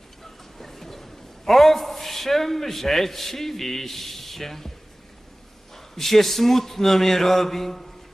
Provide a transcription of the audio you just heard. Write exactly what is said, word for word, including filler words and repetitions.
Owszem, rzeczywiście. I się smutno mi robi.